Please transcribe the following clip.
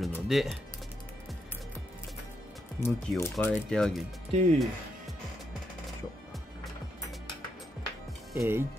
ので、向きを変えてあげて、一